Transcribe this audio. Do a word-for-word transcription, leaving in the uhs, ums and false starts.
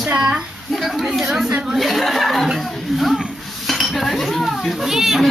Да.